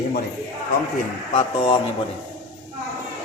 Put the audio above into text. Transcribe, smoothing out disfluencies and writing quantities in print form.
เห็นบ่นี่ ท้องถิ่นป่าตอง เห็นบ่นี่